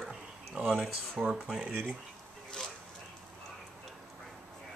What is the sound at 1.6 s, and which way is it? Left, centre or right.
Speech, right.